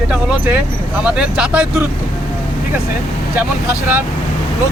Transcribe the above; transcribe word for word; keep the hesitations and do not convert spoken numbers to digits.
এটা হলো যে আমাদের যাতায়াত দূরত্ব, ঠিক আছে, যেমন খাসেরহাট।